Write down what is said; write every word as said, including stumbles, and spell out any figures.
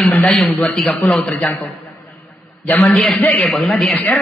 Mendayung dua tiga pulau terjangkau. Zaman di S D ya baheula di S R.